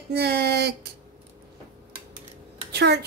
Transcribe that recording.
Picnic, church.